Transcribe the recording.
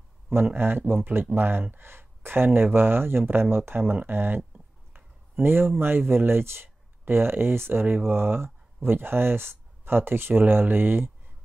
មិនអាចបំភ្លេចបាន។ Can never យើងប្រែមកថាមិនអាច។ Near my village there is a river which has particularly